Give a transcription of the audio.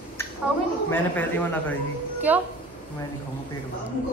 खाओगे नहीं? मैंने पहले ही मना करी थी। क्यों? मैं नहीं खाऊंगा, पेट भर।